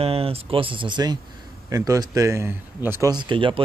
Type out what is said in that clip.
Cosas así. Entonces, las cosas que ya pueden.